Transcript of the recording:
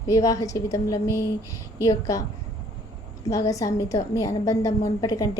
వివాహ జీవితంలో మీ యొక్క భాగస్వామితో మీ అనుబంధం మునుపటి కంటే.